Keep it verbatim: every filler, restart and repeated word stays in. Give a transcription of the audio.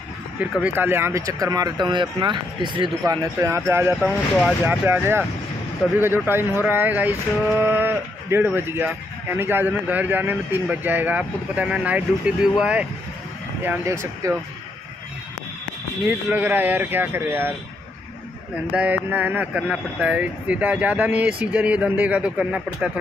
फिर कभी काल यहाँ भी चक्कर मार देता हूँ, ये अपना तीसरी दुकान है तो यहाँ पे आ जाता हूँ। तो आज यहाँ पे आ गया। तो अभी का जो टाइम हो रहा है गाइस डेढ़ बज गया, यानी कि आज हमें घर जाने में तीन बज जाएगा। आपको तो पता है मैं नाइट ड्यूटी भी हुआ है, ये हम देख सकते हो। नींद लग रहा है यार, क्या करें यार, धंधा इतना है ना, करना पड़ता है। सीधा ज़्यादा नहीं है सीजन ये धंधे का, तो करना पड़ता है थोड़ा।